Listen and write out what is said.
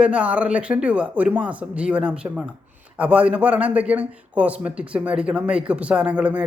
6.5 ലക്ഷം രൂപ ഒരു മാസം ജീവനാംശം വേണം. അപ്പോൾ അതിന് പറയണ എന്തൊക്കെയാണ്? കോസ്മെറ്റിക്സ് മേടിക്കണം, മേക്കപ്പ് സാധനങ്ങൾ.